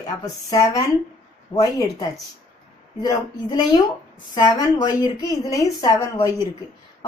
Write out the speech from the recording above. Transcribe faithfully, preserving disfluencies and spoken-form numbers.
அப்போ seven Y எடுத்தாச்சு. இதில் இதுலேயும் செவன் ஒய் இருக்குது, இதுலேயும் செவன் ஒய் இருக்குது.